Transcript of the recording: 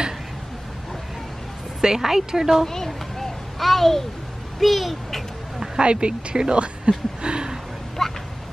Say hi, turtle. Hi, big. Hi, big turtle.